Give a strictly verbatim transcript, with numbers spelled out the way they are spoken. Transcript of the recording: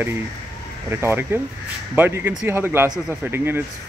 Very rhetorical, but you can see how the glasses are fitting in. It's